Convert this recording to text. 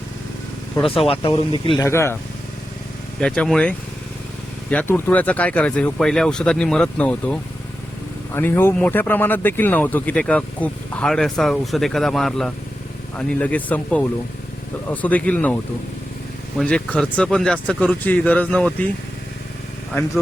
थोडासा वातावरण देखील ढगाळा, त्याच्यामुळे या तुडतुड्याचा काय करायचं, ह्यो पहिल्या औषधांनी मरत नव्हतो आणि ह्यो मोठ्या प्रमाणात देखील नव्हतो की त्याका खूप हार्ड असा औषध एखादा मारला आणि लगेच संपवलो तर असं देखील नव्हतो. म्हणजे खर्च पण जास्त करूची गरज नव्हती आणि तो.